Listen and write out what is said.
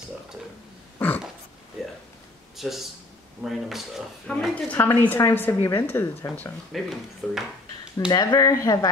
Stuff too. Yeah. It's just random stuff. How many times have you been to detention? Maybe 3. Never have I.